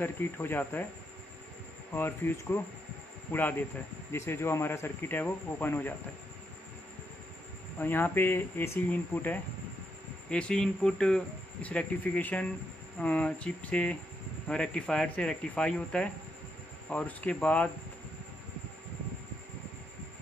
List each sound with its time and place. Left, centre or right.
0.0 s speech: left
2.0 s speech: left
3.3 s speech: left
4.1 s speech: left
7.8 s speech: left
10.3 s speech: centre
11.6 s speech: left